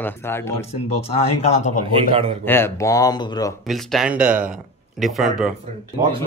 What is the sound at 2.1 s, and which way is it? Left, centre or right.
Speech, right.